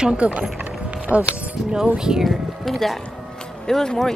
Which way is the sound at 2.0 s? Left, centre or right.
Right.